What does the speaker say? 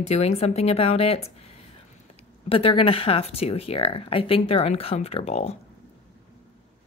Doing something about it, but they're going to have to here. I think they're uncomfortable.